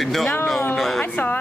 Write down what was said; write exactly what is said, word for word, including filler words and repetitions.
No, no, no. I saw.